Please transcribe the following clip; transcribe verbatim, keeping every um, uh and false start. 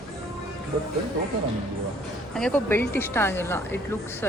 But belt okay ನನಗೆ. ನನಗೆ belt ಇಷ್ಟ ಆಗಿಲ್ಲ. It looks.